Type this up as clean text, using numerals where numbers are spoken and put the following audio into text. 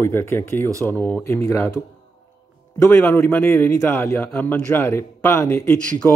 Perché anche io sono emigrato, dovevano rimanere in Italia a mangiare pane e cicoria.